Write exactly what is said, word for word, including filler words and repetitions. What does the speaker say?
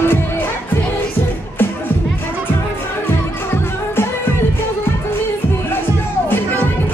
Attention.